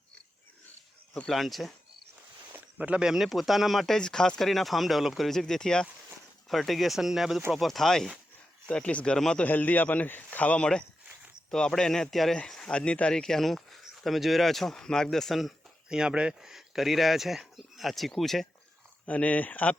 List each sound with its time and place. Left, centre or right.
1.3 s speech: centre
2.7 s speech: right
3.1 s speech: centre
4.4 s speech: centre
6.5 s speech: centre
8.6 s speech: left
9.1 s speech: centre
9.4 s a man's voice: left
11.5 s speech: centre
13.2 s speech: centre
15.9 s speech: centre
16.4 s speech: centre
19.0 s speech: left